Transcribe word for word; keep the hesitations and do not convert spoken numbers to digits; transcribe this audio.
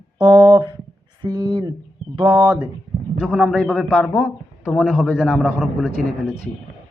কফ, scene, দদ। যখন আমরা এইভাবে পারবো তো মনে হবে যেন আমরা হরফগুলো চিনে ফেলেছি।